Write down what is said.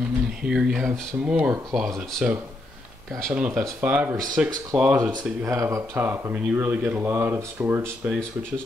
And then here you have some more closets. So, gosh, I don't know if that's 5 or 6 closets that you have up top. I mean, you really get a lot of storage space, which is